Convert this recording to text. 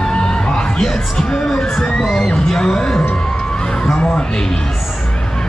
Ach, jetzt kribbelt's im Bauch, jawohl. Come on, Ladies.